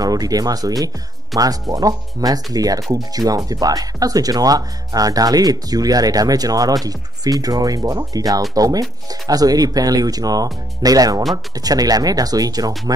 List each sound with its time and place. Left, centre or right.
0.0 s speech: right